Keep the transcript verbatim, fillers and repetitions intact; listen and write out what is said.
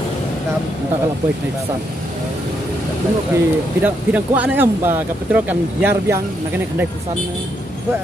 Tam. Entah kalau poin naik pesan. Tunggu pi pidang pidang kuat na em ba ka petrol kan biar biang nak kena kendai pesan.